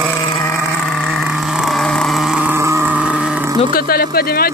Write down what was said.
Donc quand elle n'a pas démarré,